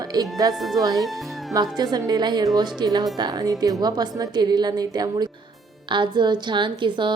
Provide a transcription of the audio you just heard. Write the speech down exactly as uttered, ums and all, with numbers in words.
एकदाच जो आहे मागच्या संडेला हेअर वॉश केला होता आणि तेव्हापासनं केलेला नाही, त्यामुळे आज छान केस.